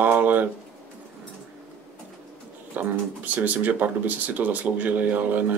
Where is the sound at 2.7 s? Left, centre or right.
Right.